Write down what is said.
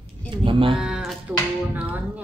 Ini Mama. Mah atuh naonnya.